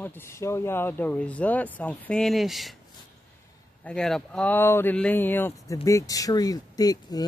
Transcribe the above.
Want to show y'all the results. I'm finished. I got up all the limbs, the big tree, thick.